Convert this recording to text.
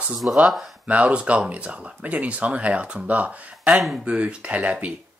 Haqsızlığa məruz qalmayacaqlar. Məgər insanın həyatında ən böyük tələbi,